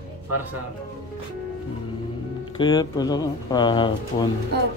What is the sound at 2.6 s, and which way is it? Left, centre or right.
Speech, centre.